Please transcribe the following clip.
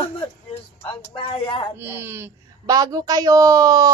Diyos pagbayad. Bago kayo.